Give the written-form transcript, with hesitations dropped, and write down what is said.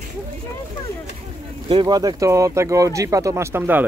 Ty, Władek, to tego jeepa to masz tam dalej.